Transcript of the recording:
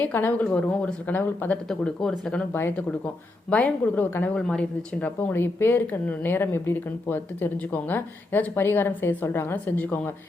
கனவுகள் வரும். ஒரு சில கனவுகள் பதட்டத்தை கொடுக்கும், ஒரு சில கனவு பயத்தை கொடுக்கும். பயம் கொடுக்குற ஒரு கனவுகள் மாதிரி இருந்துச்சுன்றப்போ உங்களுடைய பேருக்கு நேரம் எப்படி இருக்குன்னு பார்த்து தெரிஞ்சுக்கோங்க. ஏதாச்சும் பரிகாரம் செய்ய சொல்கிறாங்கன்னா செஞ்சுக்கோங்க.